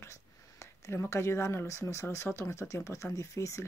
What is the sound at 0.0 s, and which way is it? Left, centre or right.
Speech, left.